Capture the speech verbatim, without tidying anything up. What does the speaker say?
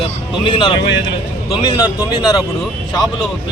తొమ్మిదిన్నర తొమ్మిదిన్నర తొమ్మిదిన్నర అప్పుడు షాపులో.